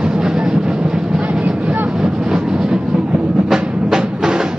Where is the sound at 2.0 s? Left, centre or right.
Centre.